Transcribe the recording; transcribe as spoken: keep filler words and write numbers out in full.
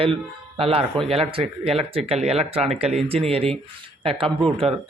நல்லாயிருக்கும். Electric electrical electronical engineering, computer.